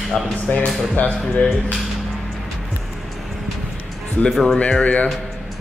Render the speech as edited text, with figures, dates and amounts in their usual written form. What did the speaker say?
I've been staying in for the past few days. Living room area.